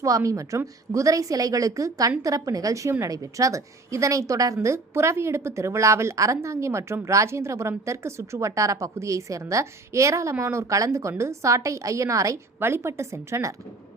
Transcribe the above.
சுவாமி மற்றும் குதிரை சிலைகளுக்கு கண் திறப்பு நிகழ்ச்சியும் நடைபெற்றது. இதனைத் தொடர்ந்து புரவி எடுப்பு திருவிழாவில் அறந்தாங்கி மற்றும் ராஜேந்திரபுரம் தெற்கு சுற்றுவட்டார பகுதியைச் சேர்ந்த ஏராளமானோர் கலந்து கொண்டு சாட்டை ஐயனாரை வழிபட்டு சென்றனர்.